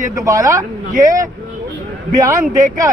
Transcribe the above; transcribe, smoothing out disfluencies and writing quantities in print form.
ये दोबारा ये बयान देकर।